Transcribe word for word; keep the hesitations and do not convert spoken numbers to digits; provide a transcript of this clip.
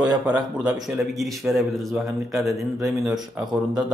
Yaparak burada şöyle bir giriş verebiliriz. Bakın dikkat edin. Re minör akorunda.